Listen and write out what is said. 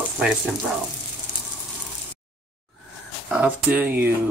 Nice and brown. After you